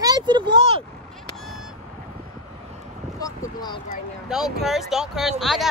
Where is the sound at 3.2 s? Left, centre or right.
Centre.